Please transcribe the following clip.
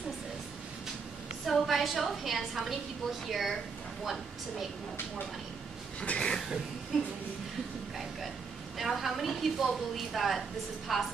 Businesses. So by a show of hands, how many people here want to make more money? Okay, good. Now, how many people believe that this is possible?